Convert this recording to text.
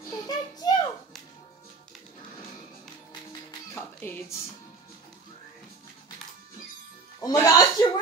Pikachu! Cup AIDS. Oh my gosh, you're